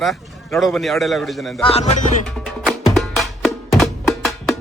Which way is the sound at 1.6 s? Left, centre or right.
Centre.